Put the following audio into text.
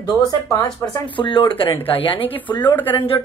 2 से 5% full load current का, यानी कि full load current जो।